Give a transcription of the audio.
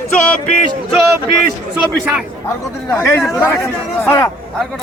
24, 24, 24। এই যে।